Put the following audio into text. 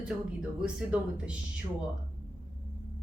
Цього відео ви усвідомите, що